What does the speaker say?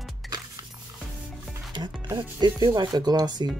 It feels like a glossy